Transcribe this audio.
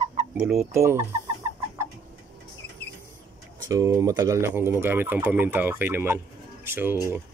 Bulutong. So matagal na akong gumagamit ng paminta, okay naman. So